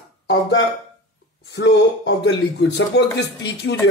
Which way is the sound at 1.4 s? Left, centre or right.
Left.